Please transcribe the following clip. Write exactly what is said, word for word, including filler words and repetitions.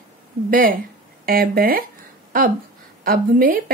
ब, ए ब अब, अब में।